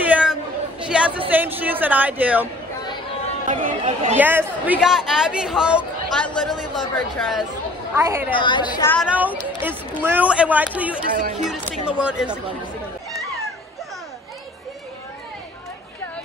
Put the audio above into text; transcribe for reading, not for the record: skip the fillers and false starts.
Here. She has the same shoes that I do. Okay. Yes, we got Abby Hoke. I literally love her dress. I hate it. Eyeshadow is blue, and when I tell you it is the cutest thing in the world, it is the cutest thing in the world.